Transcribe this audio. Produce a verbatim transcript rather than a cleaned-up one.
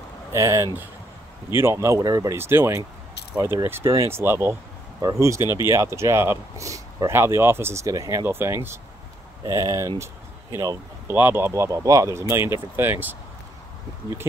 And you don't know what everybody's doing or their experience level or who's gonna be at the job or how the office is gonna handle things and, you know, blah, blah, blah, blah, blah. There's a million different things. You can't.